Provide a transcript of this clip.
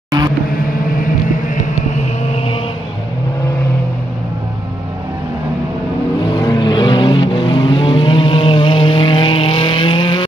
(no speech)